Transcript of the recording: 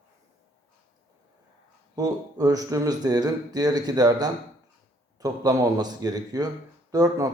Bu ölçtüğümüz değerin diğer iki değerden toplamı olması gerekiyor. 4.